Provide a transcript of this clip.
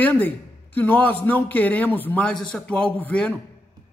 Entendem que nós não queremos mais esse atual governo.